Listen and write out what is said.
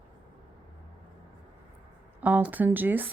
Altıncıyı.